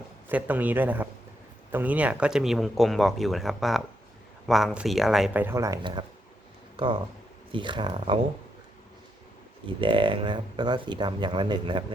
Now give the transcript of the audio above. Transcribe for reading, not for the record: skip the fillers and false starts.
เซตตรงนี้ด้วยนะครับ ตรงนี้เนี่ยก็จะมีวงกลมบอกอยู่นะครับ ว่าวางสีอะไรไปเท่าไหร่นะครับ ก็สีขาว สีแดงนะครับ แล้วก็สีดำอย่างละหนึ่งนะครับ